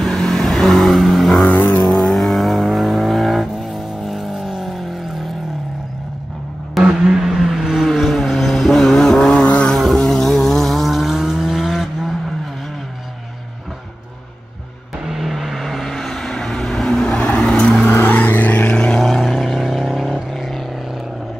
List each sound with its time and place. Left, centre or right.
0.0 s vehicle: centre
6.8 s vehicle: centre
9.4 s vehicle: left
9.7 s vehicle: centre
15.0 s vehicle: centre
17.8 s vehicle: left
18.7 s vehicle: centre
19.0 s vehicle: centre